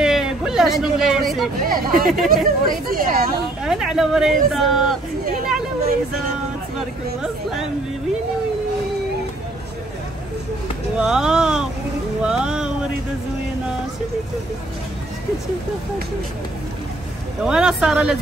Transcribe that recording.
قول لها شنو بغيتي. أنا على وريده، أنا على وريده، تبارك الله. صلى ويني ويني ويني. واو واو، وريده زوينة. شوفي شوفي اش كتشوفي خاطر. وأنا ساره.